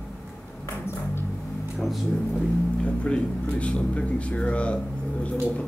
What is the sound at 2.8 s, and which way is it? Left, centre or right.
Speech, centre.